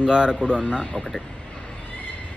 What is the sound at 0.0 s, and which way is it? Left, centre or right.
Speech, right.